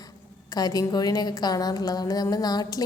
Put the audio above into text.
കരിങ്കോഴിനെയൊക്കെ കാണാറുള്ളതാണ്. നമ്മുടെ നാട്ടിൽ.